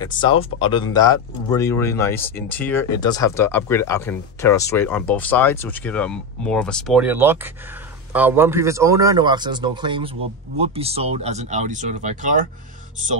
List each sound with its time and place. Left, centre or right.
0.0 s speech: centre; by 12.4 s right